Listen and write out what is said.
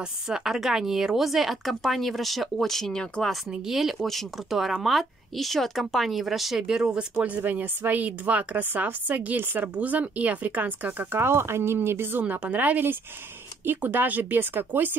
С арганией розой от компании Yves Rocher. Очень классный гель, очень крутой аромат. Еще от компании Yves Rocher беру в использование свои два красавца, гель с арбузом и африканское какао. Они мне безумно понравились. И куда же без кокосика.